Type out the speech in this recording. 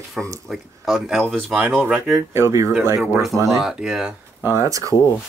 From like an Elvis vinyl record, it would be like worth money. A lot, yeah. Oh, that's cool.